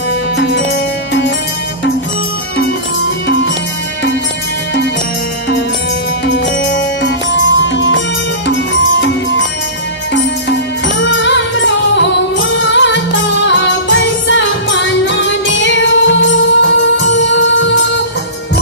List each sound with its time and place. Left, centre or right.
0.4 s music: left
6.2 s music: left
9.0 s music: left
11.0 s music: left